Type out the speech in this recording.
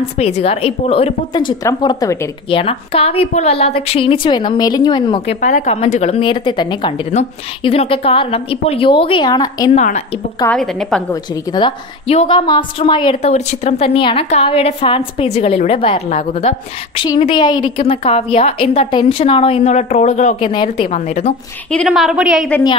പേജുകാർ ഇപ്പോൾ ഒരു പുത്തൻ ചിത്രം പുറത്തുവിട്ടിരിക്കുകയാണ്. കാവ്യ ഇപ്പോൾ വല്ലാതെ ക്ഷീണിച്ചുവെന്നും മെലിഞ്ഞുവെന്നുമൊക്കെ പല കമന്റുകളും നേരത്തെ തന്നെ കണ്ടിരുന്നു. ഇതിനൊക്കെ കാരണം ഇപ്പോൾ യോഗയാണ് എന്നാണ് ഇപ്പോൾ കാവ്യ തന്നെ പങ്കുവച്ചിരിക്കുന്നത്. യോഗ മാസ്റ്ററുമായി എടുത്ത ഒരു ചിത്രം തന്നെയാണ് കാവ്യയുടെ ഫാൻസ് പേജുകളിലൂടെ വൈറലാകുന്നത്. ക്ഷീണിതയായിരിക്കുന്ന കാവ്യ എന്താ ടെൻഷനാണോ എന്നുള്ള ട്രോളുകളൊക്കെ നേരത്തെ വന്നിരുന്നു. ഇതിന് മറുപടിയായി തന്നെയാണ്.